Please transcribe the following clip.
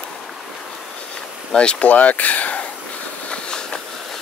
Nice black.